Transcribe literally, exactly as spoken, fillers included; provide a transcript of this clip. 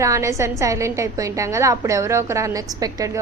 అనేసి అని సైలెంట్ అయిపోయింటాం కదా, అప్పుడు ఎవరో ఒకరు అన్ఎక్స్పెక్టెడ్గా.